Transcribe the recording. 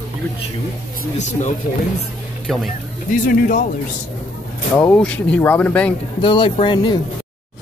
You a Jew? You just smell coins? Kill me. These are new dollars. Oh shit, he robbing a bank. They're like brand new.